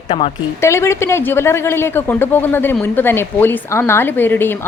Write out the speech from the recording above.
വ്യക്തമാക്കി. തെളിവെടുപ്പിന് ജുവലറികളിലേക്ക് കൊണ്ടുപോകുന്നതിന് മുൻപ് തന്നെ പോലീസ് ആ 4 പേരുടെയും